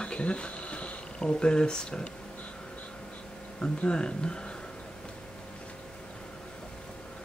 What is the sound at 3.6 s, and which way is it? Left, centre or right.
Speech, left.